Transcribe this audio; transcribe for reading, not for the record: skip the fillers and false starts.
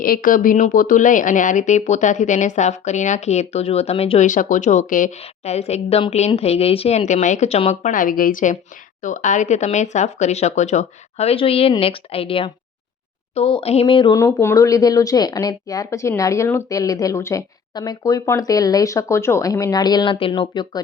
એક ભીનું પોતું લઈ અને આ રીતે પોતાથી તેને સાફ કરી નાખીએ તો જુઓ, તમે જોઈ શકો છો કે ટાઇલ્સ એકદમ ક્લીન થઈ ગઈ છે અને તેમાં એક ચમક પણ આવી ગઈ છે. તો આ રીતે તમે સાફ કરી શકો છો. હવે જોઈએ નેક્સ્ટ આઈડિયા. તો અહીં મેં રૂનું પૂમડું લીધેલું છે અને ત્યાર પછી નાળિયેરનું તેલ લીધેલું છે. તમે કોઈ પણ તેલ લઈ શકો છો. અહીં મેં નાળિયેરના તેલનો ઉપયોગ કર્યો.